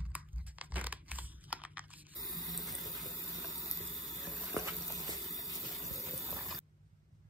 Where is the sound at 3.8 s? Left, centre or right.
Left.